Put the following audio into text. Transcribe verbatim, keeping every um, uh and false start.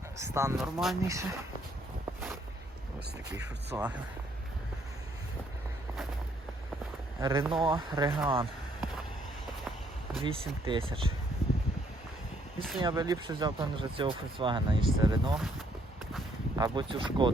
Стан нормальніший. Ось такий Volkswagen. Renault Regane. вісім тисяч. Звісно, я би ліпше взяв, певно, вже цього Volkswagen, ніж це Renault. Або цю Шкоду.